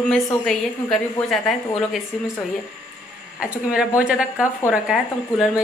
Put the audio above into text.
में सो गई है क्योंकि गर्मी बहुत ज़्यादा है, तो वो लोग एसी में सोई है। आज चूँकि मेरा बहुत ज़्यादा कफ हो रखा है तो हम कूलर में।